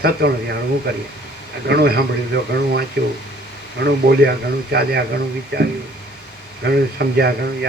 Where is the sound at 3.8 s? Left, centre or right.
Right.